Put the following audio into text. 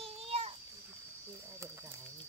Đi ai được giải.